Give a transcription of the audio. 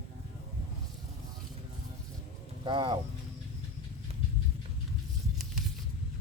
9